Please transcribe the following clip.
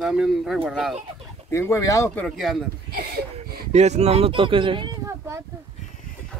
Están bien resguardados. Bien hueveados, pero aquí andan. Mira, no toques.